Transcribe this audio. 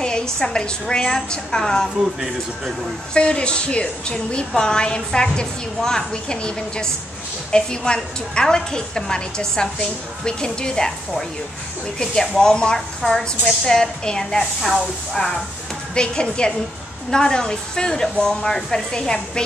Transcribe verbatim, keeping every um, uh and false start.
Pay somebody's rent. Um, Food need is a big one. Food is huge, and we buy. In fact, if you want, we can even just, if you want to allocate the money to something, we can do that for you. We could get Walmart cards with it, and that's how uh, they can get not only food at Walmart, but if they have